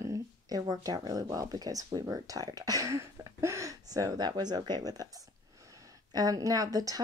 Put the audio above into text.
It worked out really well because we were tired. So that was okay with us. Now, the